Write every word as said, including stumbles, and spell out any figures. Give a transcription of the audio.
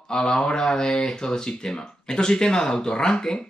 A la hora de estos sistemas. Estos sistemas de autorranque.